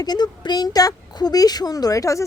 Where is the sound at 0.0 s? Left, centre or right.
Left.